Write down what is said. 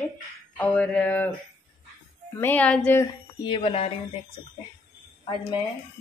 और मैं आज ये बना रही हूँ, देख सकते हैं। आज मैं।